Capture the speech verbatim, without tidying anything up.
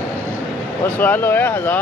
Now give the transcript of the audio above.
वो सवाल होया हज़ार।